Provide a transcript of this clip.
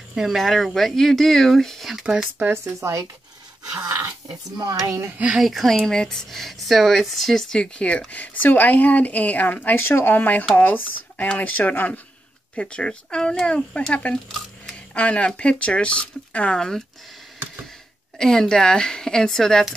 No matter what you do, Busbus is like, ha, it's mine. I claim it. So it's just too cute. So I had a, I show all my hauls. I only showed on pictures. Oh no, what happened? On pictures. And so that's